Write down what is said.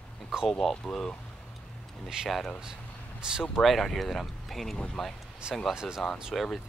And cobalt blue in the shadows. It's so bright out here that I'm painting with my sunglasses on, so